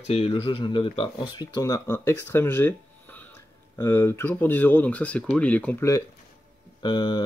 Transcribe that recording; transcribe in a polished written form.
Et le jeu, je ne l'avais pas. Ensuite, on a un Extreme G, toujours pour 10 €, donc ça c'est cool. Il est complet.